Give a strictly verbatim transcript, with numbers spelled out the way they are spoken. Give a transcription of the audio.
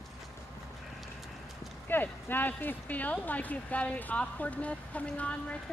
Good. Now, if you feel like you've got any awkwardness coming on, Richard,